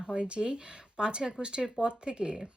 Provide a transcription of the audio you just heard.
হয় যেই ৫ আগস্টের পর থেকে।